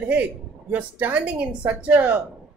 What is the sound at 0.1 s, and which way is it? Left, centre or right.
A woman's voice, right.